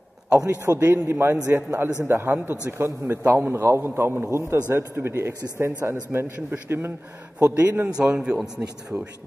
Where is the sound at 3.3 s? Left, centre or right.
Right; by 8.4 s centre.